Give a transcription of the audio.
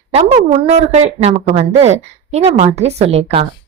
நம்ம முன்னோர்கள் நமக்கு இந்த மாதிரி சொல்லியிருக்காங்க.